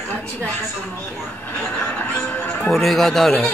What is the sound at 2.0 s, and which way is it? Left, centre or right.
Music, left.